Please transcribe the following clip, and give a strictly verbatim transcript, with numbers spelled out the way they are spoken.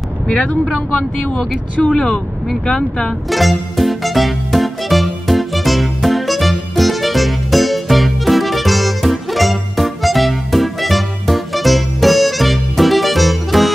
Mirad un Bronco antiguo, qué chulo, me encanta.